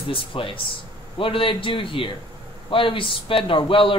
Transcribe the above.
This place? What do they do here? Why do we spend our well